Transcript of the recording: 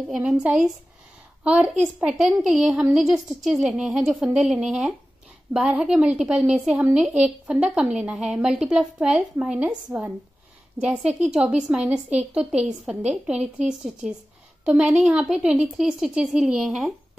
mm size. और इस pattern के लिए हमने जो स्टिचेस लेने हैं, जो फंदे लेने हैं, 12 के मल्टीपल में से हमने एक फंदा कम लेना है, multiple of 12 minus 1, जैसे कि 24 माइनस 1 तो 23 फंदे, 23 स्टिचेस। तो मैंने यहाँ पे 23 स्टिचेस ही लिए हैं।